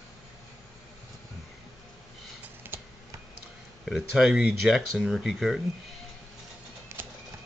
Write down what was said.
Got a Tyree Jackson rookie card.